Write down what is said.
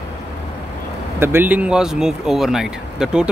The building was moved overnight. The total